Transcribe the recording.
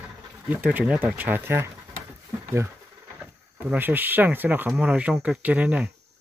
Ít tôi chủ nhật tao trả thế. Được. Tụi nó sẽ sang sẽ là khám là trong cái kia này.